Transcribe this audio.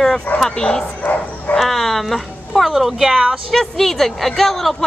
Of puppies. Poor little gal. She just needs a good little place.